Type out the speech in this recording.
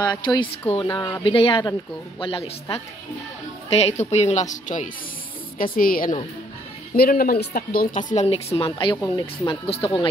Choice ko na binayaran ko, walang stock. Kaya ito po yung last choice. Kasi ano, meron namang stock doon kasi lang next month. Ayokong next month. Gusto ko ngayon.